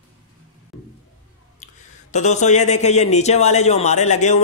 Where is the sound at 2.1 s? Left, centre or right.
Left.